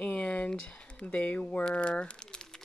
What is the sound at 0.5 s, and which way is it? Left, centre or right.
Speech, left.